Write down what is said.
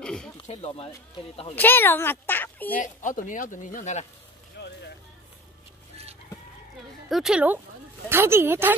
Chết lò mà tao đi. Ở tụi này nhá này là. Ừ, chết lò. Thấy gì thấy.